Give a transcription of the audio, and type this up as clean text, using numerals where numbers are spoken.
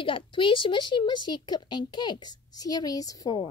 We got three Smooshy Mushy Cup and Cakes Series 4.